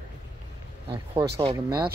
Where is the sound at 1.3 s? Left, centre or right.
Centre.